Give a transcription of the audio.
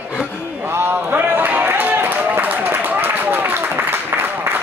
Bravo!